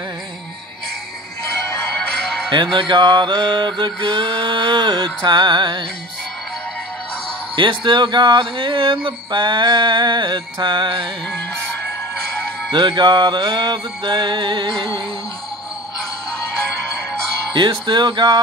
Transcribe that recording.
And the God of the good times is still God in the bad times. The God of the day is still God.